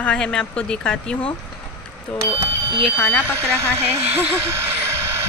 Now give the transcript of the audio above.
है, मैं आपको दिखाती हूँ। तो ये खाना पक रहा है।